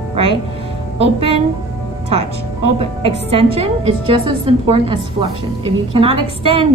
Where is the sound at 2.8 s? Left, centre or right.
Centre.